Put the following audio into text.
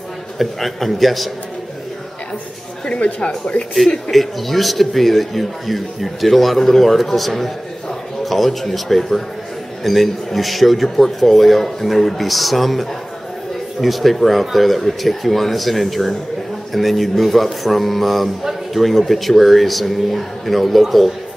I'm guessing. Yes, pretty much how it works. It used to be that you did a lot of little articles on a college newspaper, and then you showed your portfolio, and there would be some newspaper out there that would take you on as an intern, and then you'd move up from doing obituaries and, you know, local.